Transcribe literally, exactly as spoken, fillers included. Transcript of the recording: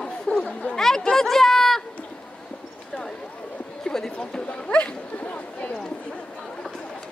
Hey Claudia! Qui voit des fantômes? Ouais.